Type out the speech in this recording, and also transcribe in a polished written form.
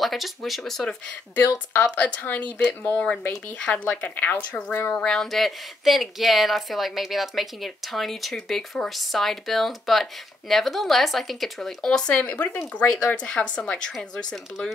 Like, I just wish it was sort of built up a tiny bit more and maybe had like an outer rim around it. Then again, I feel like maybe that's making it a tiny too big for a side build, but nevertheless, I think it's really awesome. It would have been great though to have some like translucent blue